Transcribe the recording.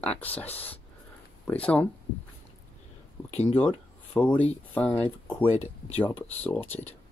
Access. But it's on. Looking good. 45 quid job sorted.